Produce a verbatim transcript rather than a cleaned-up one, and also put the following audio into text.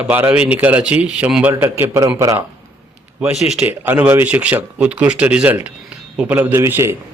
बारावी निकालाची शंभर टक्के परंपरा. वैशिष्ट्ये: अनुभवी शिक्षक, उत्कृष्ट रिझल्ट, उपलब्ध विषय.